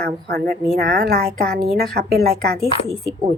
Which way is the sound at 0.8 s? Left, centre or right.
Right.